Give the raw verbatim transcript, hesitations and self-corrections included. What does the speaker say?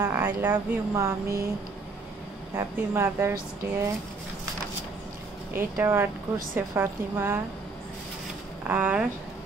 I love you mommy, happy Mother's Day. এটাও art করছে ফাতিমা। আর।